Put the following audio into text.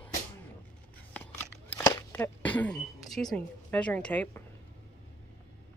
Excuse me, measuring tape.